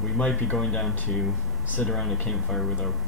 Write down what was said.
We might be going down to sit around a campfire with our